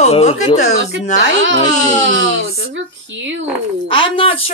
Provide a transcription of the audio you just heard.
Look at those Nikes. Those are cute. I'm not sure.